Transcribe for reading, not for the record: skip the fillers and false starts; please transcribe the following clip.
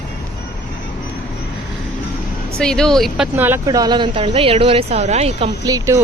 So ಇದು $24 ಅಂತ ಹೇಳಿದ್ರೆ 2,500 ಈ ಕಂಪ್ಲೀಟು.